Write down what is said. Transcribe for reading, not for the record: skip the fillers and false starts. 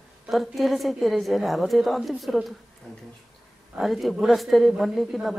तर त्यसले चाहिँ के रहेछ भने हाम्रो चाहिँ यो त अन्तिम स्रोत हो। अनि त्यो गुणस्तरीय बन्ने कि नबन्ने।